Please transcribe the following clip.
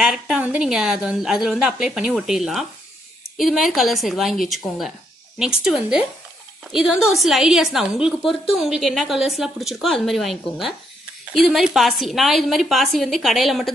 டேரெக்டாக வந்து நீங்கள் அதை வந்து அதில் வந்து அப்ளை பண்ணி ஒட்டிடலாம். இது மாதிரி கலர்ஸ் வாங்கி வச்சுக்கோங்க. நெக்ஸ்ட்டு வந்து இது வந்து ஒரு சில ஐடியாஸ் தான், உங்களுக்கு பொறுத்து உங்களுக்கு என்ன கலர்ஸ்லாம் பிடிச்சிருக்கோ அது மாதிரி வாங்கிக்கோங்க. இது மாதிரி பாசி, நான் இது மாதிரி பாசி வந்து கடையில் மட்டும்.